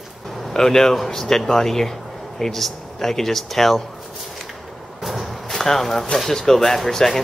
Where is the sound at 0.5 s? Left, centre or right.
Centre.